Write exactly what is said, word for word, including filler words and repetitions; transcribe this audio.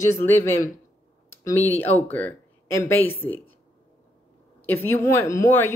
Just living mediocre and basic. If you want more, you